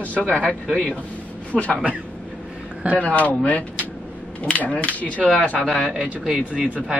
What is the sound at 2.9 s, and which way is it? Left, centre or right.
Speech, left.